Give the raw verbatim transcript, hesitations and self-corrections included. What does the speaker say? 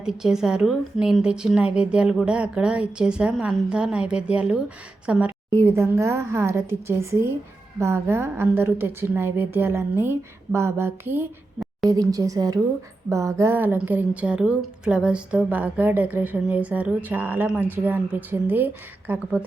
ఇచ్చేశారు. నేను తెచ్చిన నైవేద్యాలు కూడా అక్కడ ఇచ్చేసాం. అంతా నైవేద్యాలు సమర్ ఈ విధంగా హారతి ఇచ్చేసి బాగా అందరూ తెచ్చిన నైవేద్యాలన్నీ బాబాకి నివేదించేశారు. బాగా అలంకరించారు. ఫ్లవర్స్తో బాగా డెకరేషన్ చేశారు. చాలా మంచిగా అనిపించింది. కాకపోతే.